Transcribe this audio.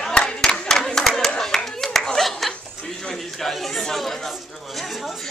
You join these guys and you watch about Thriller.